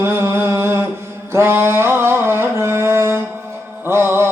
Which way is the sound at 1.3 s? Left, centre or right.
Right.